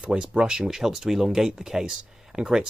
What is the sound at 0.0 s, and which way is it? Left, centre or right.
Speech, right.